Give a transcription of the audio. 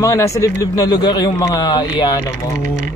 Mga nasa liblib na lugar yung mga iano mo.